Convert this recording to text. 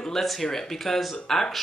Let's hear it, because